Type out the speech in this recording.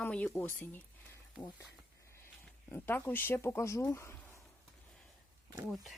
Самої осені. От. Також ще покажу. От.